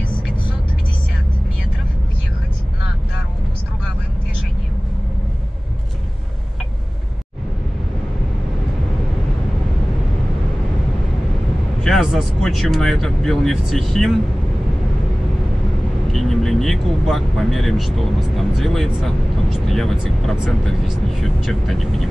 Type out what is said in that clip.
550 метров въехать на дорогу с круговым движением. Сейчас заскочим на этот Белнефтехим. Кинем линейку в бак, померяем, что у нас там делается, потому что я в этих процентах здесь ни черта не понимаю.